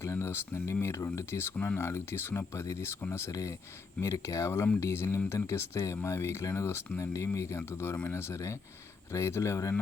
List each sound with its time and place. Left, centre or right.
0.0 s speech: left